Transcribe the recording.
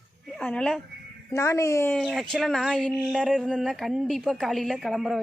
அதனால் நான் ஆக்சுவலாக நான் இந்நேரம் இருந்தேன்னா கண்டிப்பாக காலையில் கிளம்புற.